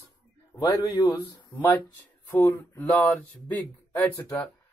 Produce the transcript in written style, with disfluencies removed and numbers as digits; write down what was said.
Where we use much, full, large, big, etc.